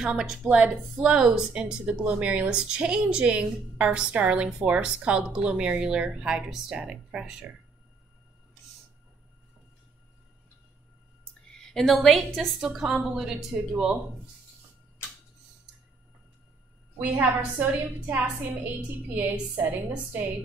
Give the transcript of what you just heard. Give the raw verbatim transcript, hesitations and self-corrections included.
How much blood flows into the glomerulus, changing our Starling force called glomerular hydrostatic pressure. In the late distal convoluted tubule, we have our sodium potassium A T P ase setting the stage.